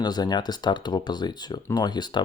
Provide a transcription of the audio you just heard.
Зайняти стартову позицію. Ноги ставимо.